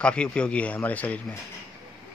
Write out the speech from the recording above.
काफ़ी उपयोगी है हमारे शरीर में।